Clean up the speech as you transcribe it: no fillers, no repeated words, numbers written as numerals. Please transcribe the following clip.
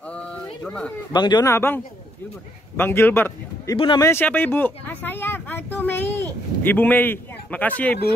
Jona. Bang Jona, Abang? Gilbert. Bang Gilbert. Ibu namanya siapa, Ibu? Saya itu Mei. Ibu Mei. Makasih ya, Ibu.